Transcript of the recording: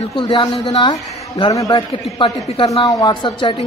बिल्कुल ध्यान नहीं देना है। घर में बैठ के टिप्पा टिप्पी करना, व्हाट्सएप चैटिंग।